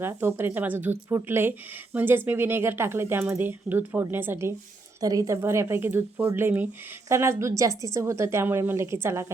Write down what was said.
तोपर्यंत माझं दूध फुटलं आहे, म्हणजेच मी विनेगर टाकलं त्यामध्ये दूध फोडण्यासाठी. तर इथं बऱ्यापैकी दूध फोडलं आहे मी, कारण आज दूध जास्तीचं होतं, त्यामुळे म्हणलं की चला.